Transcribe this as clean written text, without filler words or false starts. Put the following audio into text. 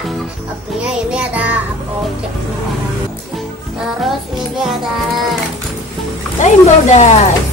Artinya ini ada apotek. Terus ini ada Rainbow Dash.